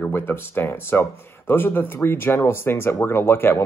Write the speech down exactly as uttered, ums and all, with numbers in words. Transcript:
Your width of stance. So those are the three general things that we're gonna look at when